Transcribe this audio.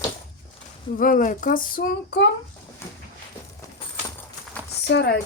Велика сумка. Середня.